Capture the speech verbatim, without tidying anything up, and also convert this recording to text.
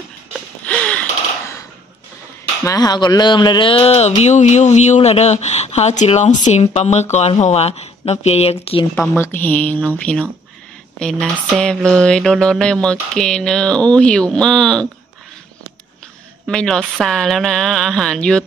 มาเฮาก็เริ่มแล้วเด้อวิววิววิวแล้วเด้อเฮาจิลองซิมปลาหมึกก่อนเพราะว่าน้องเปียอยากกินปลาหมึกแห้งน้องพี่น้อง เป็นน่าแซ่บเลยโดนๆเลยมากินเนอะโอ้หิวมาก ไม่รอซาแล้วนะอาหารอยู่